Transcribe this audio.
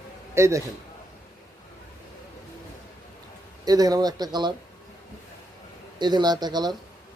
এই দেখেন, এই দেখেন আমার একটা কালার, এই দেখেন আরেকটা কালার।